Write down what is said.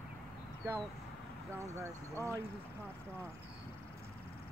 Got one. Got one, guys. Oh, you just popped off.